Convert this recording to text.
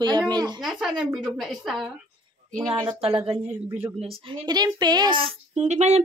Kuya Mel. Nasaan ang bilog na isa? Hinanap talaga niya yung bilog na isa. Hindi yung pes. Hindi man yan.